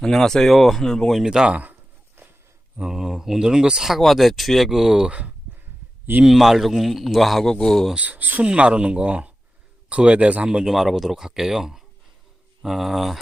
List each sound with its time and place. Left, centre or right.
0.0 s speech: centre
1.2 s speech: centre
2.2 s a sound: right
2.9 s speech: centre
6.2 s speech: centre
7.9 s speech: right
10.7 s speech: centre